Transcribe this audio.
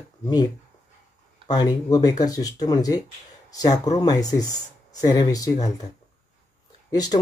मीठ, पाणी व बेकर्स यीस्ट म्हणजे सॅक्रोमायसिस सेरेव्हिसी घालतात. यीस्ट.